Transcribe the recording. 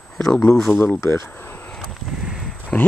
It'll move a little bit. And